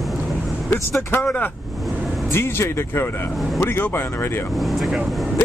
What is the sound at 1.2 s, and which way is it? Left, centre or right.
Speech, centre.